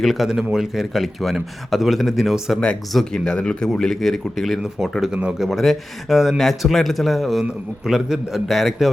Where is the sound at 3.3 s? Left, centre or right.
Centre.